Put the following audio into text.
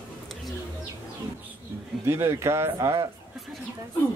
Dile K A.